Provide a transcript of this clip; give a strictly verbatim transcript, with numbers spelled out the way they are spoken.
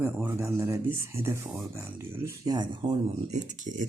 Ve organlara biz hedef organ diyoruz. Yani hormonun etki.